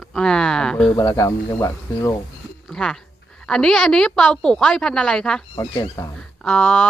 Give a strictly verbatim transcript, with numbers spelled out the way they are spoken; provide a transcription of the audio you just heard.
อ่า อำเภอบารกรรมจังหวัดพิษณุโลก ค่ะ อันนี้อันนี้เปาปลูกอ้อยพันธุ์อะไรคะ ขอนแก่นสาม อ๋อ